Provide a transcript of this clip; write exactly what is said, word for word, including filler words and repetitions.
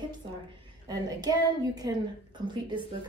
Hips are. And again, you can complete this look.